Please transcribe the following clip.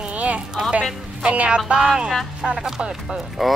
นี้ อ๋อเป็น เป็นแนวตั้งใช่แล้วก็เปิด อ๋อ